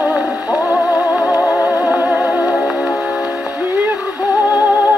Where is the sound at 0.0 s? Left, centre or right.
Right.